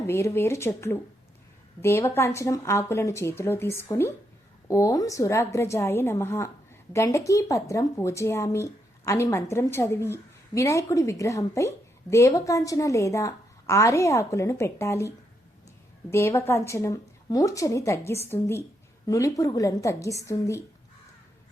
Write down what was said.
వేరువేరు చెట్లు. దేవకాంచనం ఆకులను చేతిలో తీసుకుని ఓం సురాగ్రజాయ నమః గండకీ పత్రం పూజయామి అని మంత్రం చదివి వినాయకుడి విగ్రహంపై దేవకాంచన లేదా ఆరే ఆకులను పెట్టాలి. దేవకాంచనం మూర్ఛని తగ్గిస్తుంది, నులిపురుగులను తగ్గిస్తుంది.